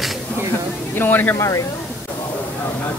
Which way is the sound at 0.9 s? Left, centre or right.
Left.